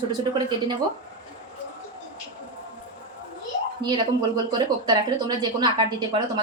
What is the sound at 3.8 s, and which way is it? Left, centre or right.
Speech, centre.